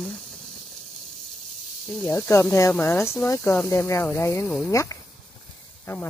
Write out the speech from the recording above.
Chúng dở cơm theo mà nó nói cơm đem ra ngoài đây nó nguội ngắt. Không mà.